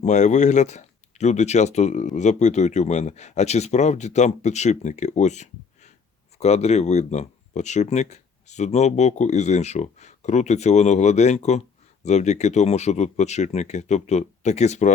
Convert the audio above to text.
Має вигляд. Люди часто запитують у мене, а чи справді там підшипники? Ось в кадрі видно підшипник з одного боку і з іншого. Крутиться воно гладенько, завдяки тому, що тут підшипники. Тобто таки справді.